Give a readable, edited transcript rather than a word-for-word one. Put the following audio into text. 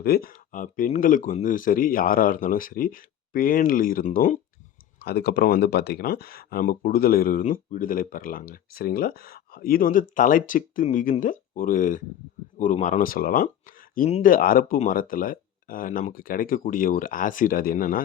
பெண்களுக்கு வந்து சரி, யாராக இருந்தாலும் சரி, பேனில் இருந்தும் அதுக்கப்புறம் வந்து பார்த்திங்கன்னா நம்ம புடுதலிலிருந்தும் விடுதலை பெறலாங்க. சரிங்களா? இது வந்து தலைச்சத்து மிகுந்த ஒரு ஒரு மரம்னு சொல்லலாம். இந்த அரப்பு மரத்தில் நமக்கு கிடைக்கக்கூடிய ஒரு ஆசிட் அது என்னென்னா